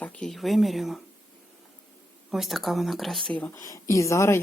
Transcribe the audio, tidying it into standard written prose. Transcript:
Так її виміряла. Ось така вона красива. І зараз.